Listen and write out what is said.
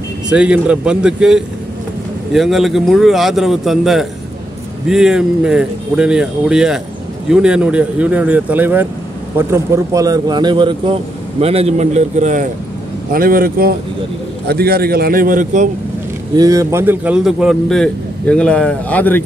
செய்கின்ற பந்துக்கு எங்களுக்கு முழு ஆதரவு தந்த பிஎம்ஏ உடைய யூனியனுடைய தலைவர் மற்றும் பொறுப்பாளர்கள் அனைவருக்கும், மேனேஜ்மெண்ட்டில் இருக்கிற அனைவருக்கும், அதிகாரிகள் அனைவருக்கும், இது பந்தில் கலந்து கொண்டு எங்களை ஆதரிக்க.